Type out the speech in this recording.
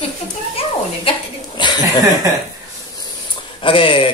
Oke.